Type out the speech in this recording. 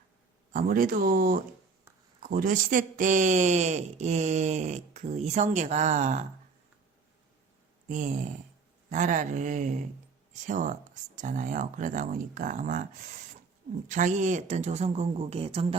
아무래도 고려시대 때의 그 이성계가 예, 나라를 세웠잖아요. 그러다 보니까 아마 자기의 어떤 조선 건국의 정당